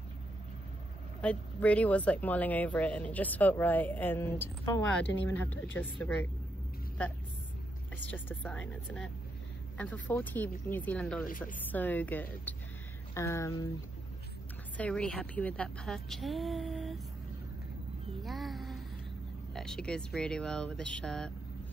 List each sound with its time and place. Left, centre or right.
1.2 s speech: centre
7.9 s speech: centre
11.2 s speech: left
11.5 s speech: centre
14.8 s speech: centre
18.2 s speech: centre